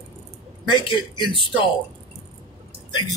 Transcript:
Make it in stone. Things.